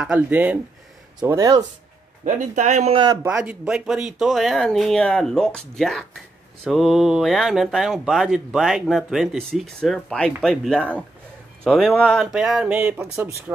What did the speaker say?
Bakal din. So what else? Meron din tayong mga budget bike pa rito. Ayan, ni Lox Jack. So, ayan, meron tayong budget bike na 26 sir, 5.5 lang. So, may mga ano pa yan, may pag-subscribe.